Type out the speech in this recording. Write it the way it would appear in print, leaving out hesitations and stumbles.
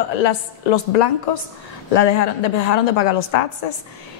Los blancos la dejaron de pagar los taxes.